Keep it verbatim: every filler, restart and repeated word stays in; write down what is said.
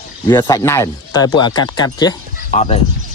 វាសាច់ណែន តែពួកអាកាត់កាត់ចេះ អត់ទេ។